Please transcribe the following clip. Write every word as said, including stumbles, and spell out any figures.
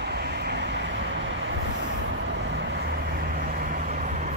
(no speech)